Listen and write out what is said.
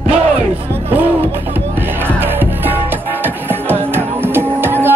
2, 1.